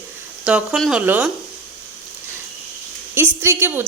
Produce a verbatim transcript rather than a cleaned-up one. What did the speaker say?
তখন হলো স্ত্রীকে।